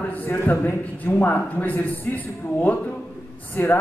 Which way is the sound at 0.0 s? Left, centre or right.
Left.